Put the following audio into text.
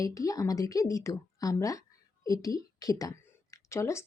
এটি আমাদেরকে দিত, আমরা এটি খেতাম। চলো।